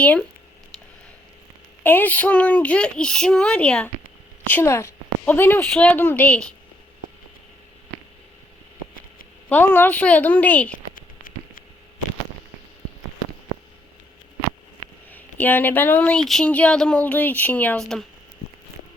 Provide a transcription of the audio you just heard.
En sonuncu isim var ya, Çınar. O benim soyadım değil. Vallahi soyadım değil. Yani ben onu ikinci adım olduğu için yazdım.